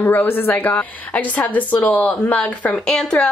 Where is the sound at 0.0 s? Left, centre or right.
Left.